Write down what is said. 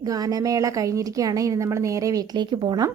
ഗാനമേള കഴിഞ്ഞിരിക്കുകയാണ്. ഇനി നമ്മൾ നേരെ വീട്ടിലേക്ക് പോകണം.